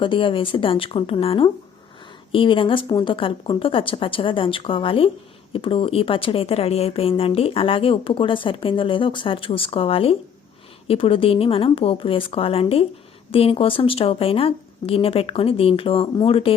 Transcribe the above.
కొద్దిగా వేసి దంచుకుంటున్నాను. ఈ విధంగా స్పూన్తో కలుపుకుంటూ కచ్చపచ్చగా దంచుకోవాలి. ఇప్పుడు ఈ పచ్చడి అయితే రెడీ అయిపోయిందండి. అలాగే ఉప్పు కూడా సరిపోయిందో లేదో ఒకసారి చూసుకోవాలి. ఇప్పుడు దీన్ని మనం పోపు వేసుకోవాలండి. దీనికోసం స్టవ్ పైన గిన్నె పెట్టుకొని దీంట్లో 3